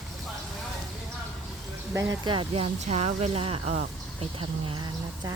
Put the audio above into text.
บรรยากาศยามเช้าเวลาออกไปทำงานนะจ๊ะ